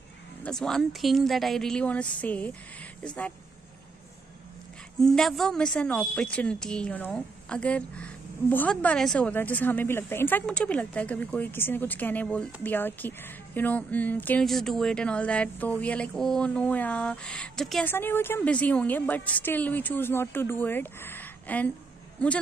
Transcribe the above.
That's one thing that I really want to say is that never miss an opportunity. अगर बहुत बार ऐसा होता है, जैसे हमें भी लगता है, इनफैक्ट मुझे भी लगता है, कभी कोई किसी ने कुछ कहने बोल दिया कि can you just do it and all that, तो we are like, oh no यार, जबकि ऐसा नहीं हुआ कि हम बिजी होंगे, but still we choose not to do it. And मुझे